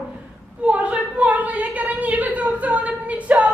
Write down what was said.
Боже, Боже, як я раніше цього всього не помічала.